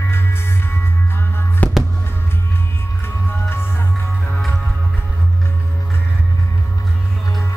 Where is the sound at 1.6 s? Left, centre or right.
Left.